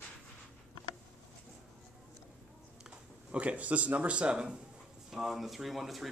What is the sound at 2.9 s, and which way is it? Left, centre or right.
Speech, centre.